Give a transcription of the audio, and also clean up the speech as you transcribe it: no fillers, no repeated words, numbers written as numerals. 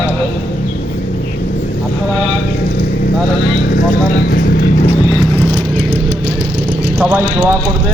আপনারা তার এই সবাই দোয়া করবে।